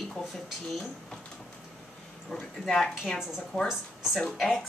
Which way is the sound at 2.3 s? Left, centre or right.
Centre.